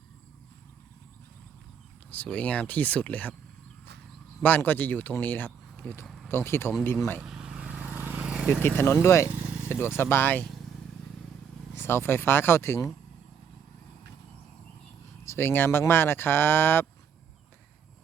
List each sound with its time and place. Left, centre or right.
2.0 s speech: left
4.4 s speech: left
6.2 s speech: left
7.3 s vehicle: centre; by 8.3 s right
8.3 s vehicle: centre
8.6 s speech: left
11.7 s speech: left
15.2 s speech: left